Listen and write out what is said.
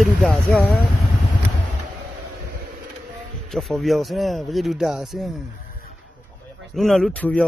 Đu đà xí hả? Cho phổ biểu xí nè, bây giờ đu đà xí. Lúc nào lúc thủ biểu.